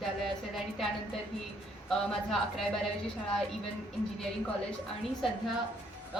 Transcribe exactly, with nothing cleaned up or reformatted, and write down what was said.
विद्यालय असेल आणि त्यानंतर ही अ, माझा अकरावी बारावीची शाळा, even engineering college आणि सध्या.